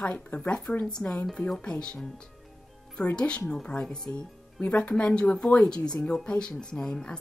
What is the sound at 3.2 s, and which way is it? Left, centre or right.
Speech, left.